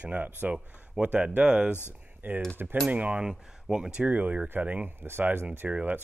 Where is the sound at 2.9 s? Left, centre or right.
Right.